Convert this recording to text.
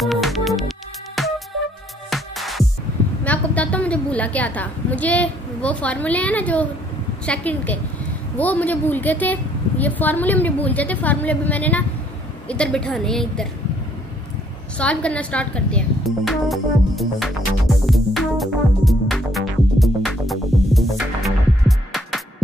मैं आपको बताता हूँ मुझे भूला क्या था। मुझे वो फार्मूले हैं ना जो सेकंड के, वो मुझे भूल गए थे। ये फार्मूले मुझे भूल जाते, फार्मूले भी मैंने ना इधर बिठाने हैं, इधर सॉल्व करना स्टार्ट करते हैं।